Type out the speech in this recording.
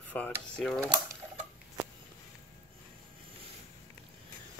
50.